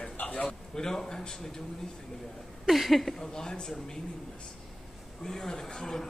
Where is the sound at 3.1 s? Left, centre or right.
Centre.